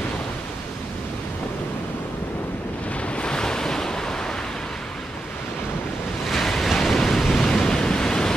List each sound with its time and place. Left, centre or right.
3.2 s waves: centre
6.2 s waves: centre